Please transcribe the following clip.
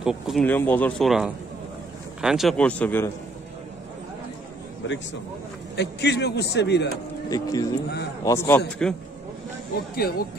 9 million bozor so'radi. Qancha qo'shsa beradi? 1-2 so'm. 200 ming qo'shsa beradi. 200 ming. Oz qolibdi-ku. Okey.